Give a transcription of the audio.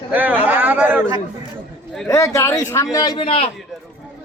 এ গাড়ি সামনে আইবে না।